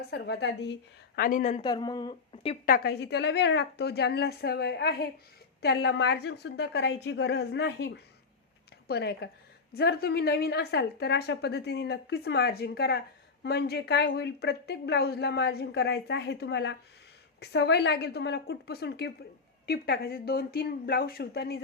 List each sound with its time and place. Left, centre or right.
0.1 s a woman's voice: left